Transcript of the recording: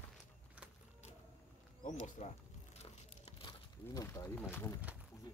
Vamos mostrar. Ele não tá aí, mas vamos ver.